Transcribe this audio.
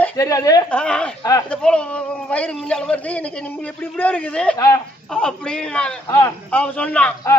தெரியாது. இது போல வயிறு முன்னால வருது, எனக்கு எப்படி எப்படியோ இருக்குது அப்படின்னு அவன் சொன்னான்.